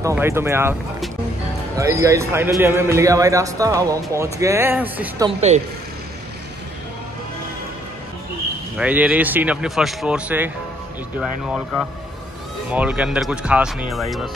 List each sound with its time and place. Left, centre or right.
0.0 s a man's voice: centre
8.7 s speech: centre